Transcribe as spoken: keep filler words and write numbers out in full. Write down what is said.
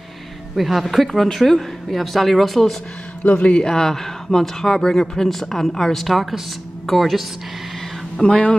We have a quick run through. We have Sally Russell's lovely uh, Mont Harbinger Prince and Aristarchus, gorgeous. My own.